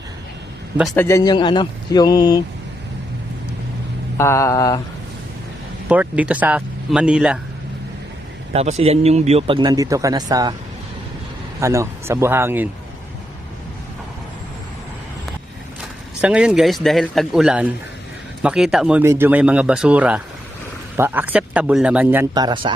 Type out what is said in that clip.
Basta dyan yung ano, yung port dito sa Manila. Tapos iyan yung view pag nandito ka na sa ano, sa buhangin. Sa ngayon guys, dahil tag-ulan, makita mo medyo may mga basura. Pa acceptable naman yan para sa